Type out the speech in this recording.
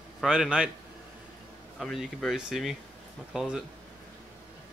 Friday night. I mean, you can barely see me. My closet.